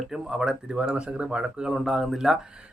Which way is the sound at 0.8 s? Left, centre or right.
Right.